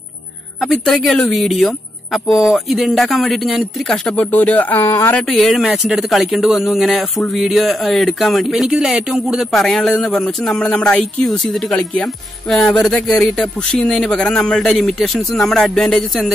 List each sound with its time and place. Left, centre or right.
0.7 s speech: centre
4.1 s speech: left
4.8 s speech: left
5.3 s speech: centre
8.5 s speech: centre
9.5 s a man's voice: centre